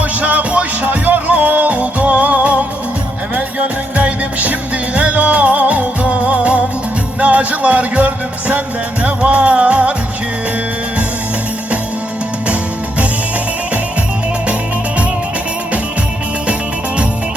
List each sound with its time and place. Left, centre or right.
0.0 s music: right